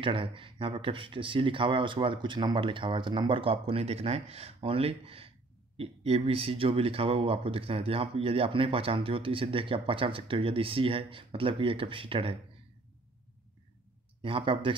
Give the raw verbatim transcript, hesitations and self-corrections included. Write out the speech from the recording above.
है। यहाँ पर कैपेसिटर सी लिखा हुआ है, उसके बाद कुछ नंबर लिखा हुआ है, तो नंबर को आपको नहीं देखना है, only A B C जो भी लिखा हुआ है वो आपको देखना है। तो यहाँ पर यदि आप नहीं पहचानते हो तो इसे देख के आप पहचान सकते हो, यदि सी है मतलब कि ये कैपेसिटर है। यहाँ पे आप देख।